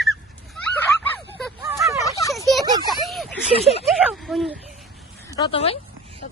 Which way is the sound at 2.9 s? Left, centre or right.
Centre.